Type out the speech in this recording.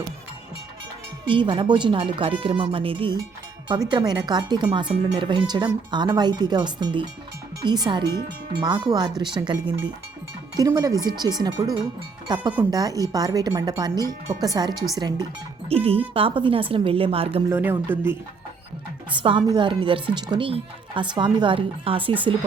ఈ వనభోజనాలు కార్యక్రమం అనేది పవిత్రమైన కార్తీక మాసంలో నిర్వహించడం ఆనవాయితీగా వస్తుంది. ఈసారి మాకు ఆ అదృష్టం కలిగింది. తిరుమల విజిట్ చేసినప్పుడు తప్పకుండా ఈ పార్వేట మండపాన్ని ఒక్కసారి చూసిరండి. ఇది పాప వినాశనం వెళ్లే మార్గంలోనే ఉంటుంది. స్వామివారిని దర్శించుకుని ఆ స్వామివారి ఆశీస్సులు.